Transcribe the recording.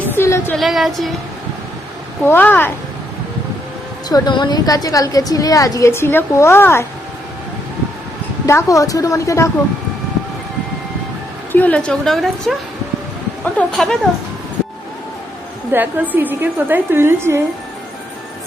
ছিল, চলে গেছে। কোয়ায় ছোট মনির কাছে কালকে ছিলে, আজকে ছিলে, কোয়ায়? ডাকো ছোট মনিকে, ডাকো। কি হলো, চোখ ডাকড়াচ্ছ? ওটো খাবে তো? দেখো সিজিকে কোথায় তুলছে।